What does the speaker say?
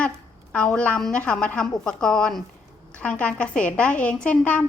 เอาลำเนี่ยค่ะมาทำอุปกรณ์ ทางการเกษตรได้เอง เช่นด้าม